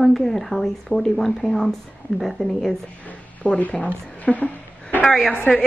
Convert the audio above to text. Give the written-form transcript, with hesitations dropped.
Doing good. Holly's 41 pounds and Bethany is 40 pounds. All right, y'all, so